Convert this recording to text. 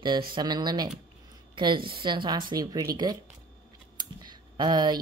The summon limit, because it's honestly pretty good.